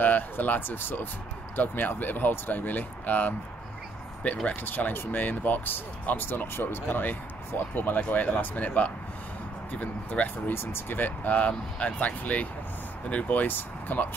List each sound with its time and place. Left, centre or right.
0.0 s speech: left
4.6 s speech: left
10.5 s speech: left